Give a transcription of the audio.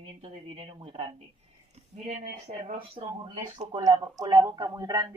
De dinero muy grande. Miren ese rostro burlesco con la boca muy grande.